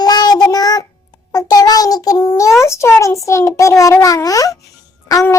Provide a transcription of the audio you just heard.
எழுதணும், ஓகேவா? இன்னைக்கு நியூ ஸ்டூடெண்ட்ஸ் ரெண்டு பேர் வருவாங்க. அவங்க.